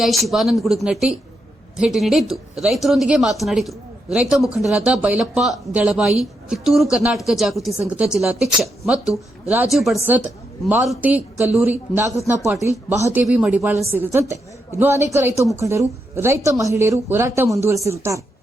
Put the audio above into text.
ಶಿವಾನಂದ ಗುಡುಗ್ನಟ್ಟಿ ಭೇಟಿ ನೀಡಿದ್ದು ರೈತರೊಂದಿಗೆ ಮಾತನಾಡಿದರು. ರೈತ ಮುಖಂಡರಾದ ಬೈಲಪ್ಪ ದಳವಾಯಿ, ಕಿತ್ತೂರು ಕರ್ನಾಟಕ ಜಾಗೃತಿ ಸಂಘದ ಜಿಲ್ಲಾಧ್ಯಕ್ಷ ಮತ್ತು ರಾಜು ಬಡಸದ್, ಮಾರುತಿ ಕಲ್ಲೂರಿ, ನಾಗರತ್ನ ಪಾಟೀಲ್, ಮಹಾದೇವಿ ಮಡಿವಾಳ ಸೇರಿದಂತೆ ಇನ್ನೂ ಅನೇಕ ರೈತ ಮುಖಂಡರು, ರೈತ ಮಹಿಳೆಯರು ಹೋರಾಟ ಮುಂದುವರೆಸಿರುತ್ತಾರೆ.